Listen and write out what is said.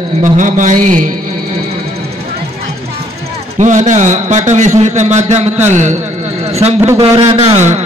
महामाई तो अना पाटा वेसुड़ता माध्यम तल शंभु गौराना।